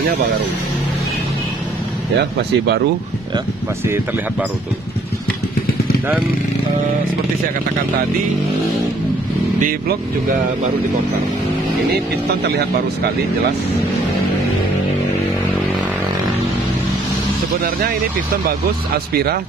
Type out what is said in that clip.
Baru ya, masih baru ya, masih terlihat baru tuh. Dan seperti saya katakan tadi, di blok juga baru dibongkar. Ini piston terlihat baru sekali, jelas. Sebenarnya ini piston bagus, Aspira.